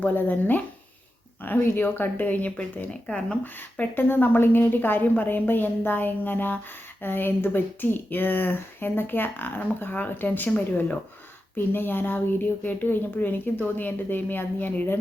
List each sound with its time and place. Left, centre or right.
0.0 s a woman's voice: left
2.9 s speech: centre
3.4 s a woman's voice: left
11.5 s a woman's voice: left